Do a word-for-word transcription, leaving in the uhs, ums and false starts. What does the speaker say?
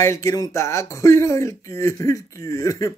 Él quiere un taco, mira, él quiere, él quiere.